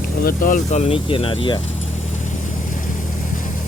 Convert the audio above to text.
હવે તલ તલ નીચેના રહ્યા.